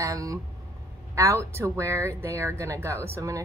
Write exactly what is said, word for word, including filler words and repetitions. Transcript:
Them out to where they are gonna go. So I'm gonna